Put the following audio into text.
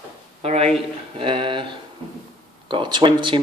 Alright, got a 20